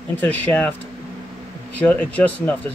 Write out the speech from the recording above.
into the shaft just enough.